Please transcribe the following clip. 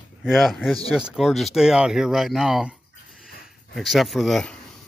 Yeah, it's just a gorgeous day out here right now, except for the